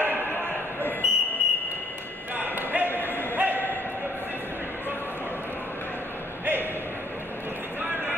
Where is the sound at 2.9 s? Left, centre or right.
Left.